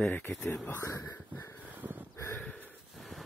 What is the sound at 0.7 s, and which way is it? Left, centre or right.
Speech, left.